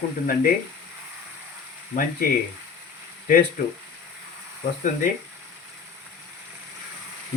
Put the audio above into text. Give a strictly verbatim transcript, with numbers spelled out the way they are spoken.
ఉంటుందండి, మంచి టేస్ట్ వస్తుంది.